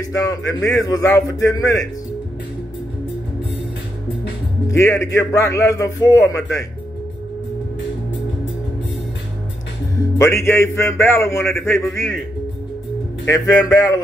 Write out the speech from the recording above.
Stomp, and Miz was out for 10 minutes. He had to give Brock Lesnar 4 of them, I think. But he gave Finn Balor one at the pay-per-view. And Finn Balor